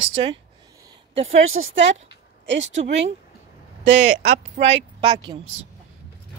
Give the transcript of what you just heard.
The first step is to bring the upright vacuums.